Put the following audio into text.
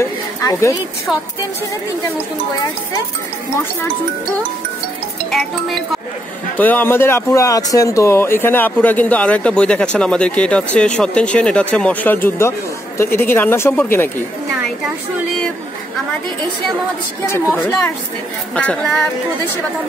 আর এই সত্যেন সেনের তিনটা নতুন বই আসছে, মশলার যুদ্ধ, অ্যাটমের। তো আমাদের আপুরা আছেন, তো এখানে আপুরা কিন্তু আরো একটা বই দেখাচ্ছেন আমাদেরকে, এটা হচ্ছে সত্যেন সেন, এটা হচ্ছে মশলার যুদ্ধ। তো এটা কি রান্না সম্পর্কে নাকি? না, এটা আসলে আমাদের এশিয়া মহাদেশে কিভাবে মশলা আসছে বাংলা প্রদেশে বা তখন।